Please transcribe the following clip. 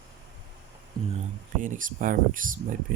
Phoenix Fireworks by.